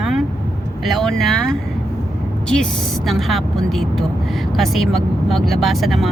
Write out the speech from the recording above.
Ng 1:10 ng hapon dito. Kasi maglabasan ng mga